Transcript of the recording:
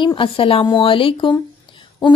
अस्सलामुअलैकुम।